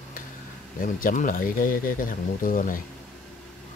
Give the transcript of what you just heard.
Để mình chấm lại cái thằng motor này.